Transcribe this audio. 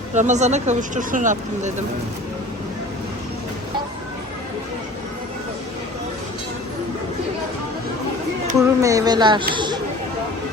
Ramazan'a kavuştursun Rabbim dedim. Kuru meyveler.